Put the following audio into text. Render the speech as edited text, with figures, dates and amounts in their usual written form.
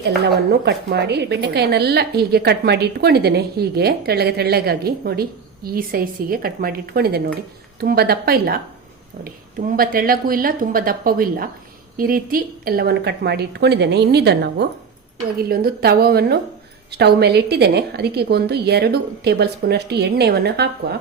ಎಲ್ಲವನ್ನು ಕಟ್ ಮಾಡಿ ಬೆಂಡೆಕಾಯಿನೆಲ್ಲ ಹೀಗೆ ಕಟ್ ಮಾಡಿ ಇಟ್ಕೊಂಡಿದ್ದೇನೆ. ಹೀಗೆ ತೆಳ್ಳಗೆ ತೆಳ್ಳಗಾಗಿ ನೋಡಿ, ಈ ಸೈಜಿಗೆ ಕಟ್ ಮಾಡಿ ಇಟ್ಕೊಂಡಿದ್ದೇನೆ ನೋಡಿ. ತುಂಬ ದಪ್ಪ ಇಲ್ಲ ನೋಡಿ, ತುಂಬ ತೆಳ್ಳಗೂ ಇಲ್ಲ, ತುಂಬ ದಪ್ಪವೂ ಇಲ್ಲ. ಈ ರೀತಿ ಎಲ್ಲವನ್ನು ಕಟ್ ಮಾಡಿ ಇಟ್ಕೊಂಡಿದ್ದೇನೆ. ಇನ್ನಿದನ್ನು ನಾವು ಇವಾಗ ಇಲ್ಲೊಂದು ತವವನ್ನು ಸ್ಟವ್ ಮೇಲೆ ಇಟ್ಟಿದ್ದೇನೆ. ಅದಕ್ಕೆ ಈಗ ಒಂದು 2 ಟೇಬಲ್ ಸ್ಪೂನಷ್ಟು ಎಣ್ಣೆಯನ್ನು ಹಾಕುವ.